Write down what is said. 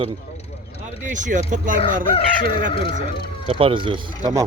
Abi değişiyor. Toplanmalarda bir şeyler yapıyoruz yani. Yaparız diyorsun. Tamam.